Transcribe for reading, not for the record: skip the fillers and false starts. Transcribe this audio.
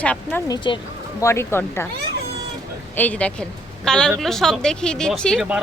আপনার নিচের বডিকনটা এই যে দেখেন, কালারগুলো সব দেখিয়ে দিচ্ছি।